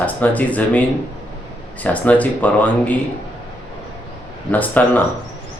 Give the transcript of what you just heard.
शासनाची जमीन शासनाची परवानगी नसताना.